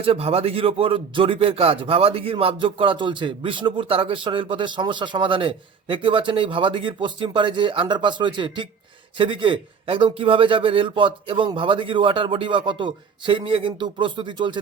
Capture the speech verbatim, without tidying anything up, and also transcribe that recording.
ভাবাদিঘির ওপর জরিপের কাজ, ভাবাদিঘির মাপজোক করা চলছে বিষ্ণুপুর তারকেশ্বর রেলপথের সমস্যা সমাধানে। দেখতে পাচ্ছেন এই ভাবাদিঘির পশ্চিম পারে যে আন্ডারপাস রয়েছে, ঠিক সেদিকে একদম কিভাবে যাবে রেলপথ এবং ভাবাদিঘির ওয়াটার বডি বা কত, সেই নিয়ে কিন্তু প্রস্তুতি চলছে।